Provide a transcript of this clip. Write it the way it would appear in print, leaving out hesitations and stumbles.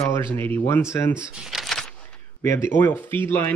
$2.81. We have the oil feed line.